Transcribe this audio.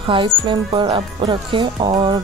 High flame पर आप रखें और।